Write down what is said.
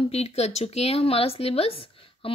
Complete कर चुके हैं हमारा सिलेबस।